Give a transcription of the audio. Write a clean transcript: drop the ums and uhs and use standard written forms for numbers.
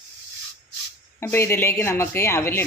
അപ്പോൾ ഇതിലേക്ക് നമുക്ക് അവൽ.